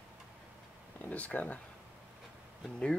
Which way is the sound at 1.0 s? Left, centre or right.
Left.